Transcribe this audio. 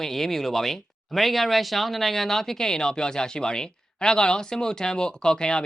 အရေးမယူလို့ပါပဲ။ American Russia နှစ်နိုင်ငံသားဖြစ်ခဲ့ရင်တော့ပြောစရာရှိပါတယ်။အဲ့ဒါကတော့စစ်မှုထမ်းဖို့အခေါ်ခံရ။